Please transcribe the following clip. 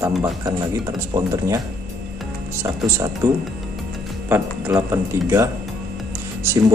Tambahkan lagi transpondernya 11483. Simbol.